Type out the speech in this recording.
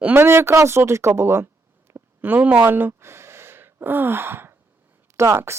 У мене якраз соточка була. Нормально. Ах. Так.